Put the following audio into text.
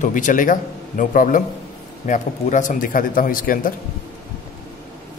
तो भी चलेगा, नो प्रॉब्लम। मैं आपको पूरा सम दिखा देता हूँ इसके अंदर।